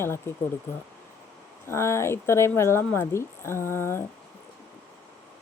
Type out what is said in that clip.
ഇളക്കി കൊടുക്കുക. ഇത്രയും വെള്ളം മതി.